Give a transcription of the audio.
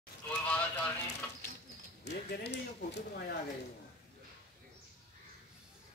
ये चले जाइए, फोटो तुम्हारे आ गए।